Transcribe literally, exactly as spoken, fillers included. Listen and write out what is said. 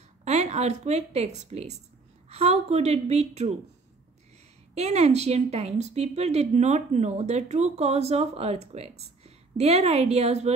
An earthquake takes place. How could it be true? In ancient times, people did not know the true cause of earthquakes. Their ideas were